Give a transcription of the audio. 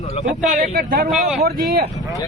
એક જ ધારું 4G.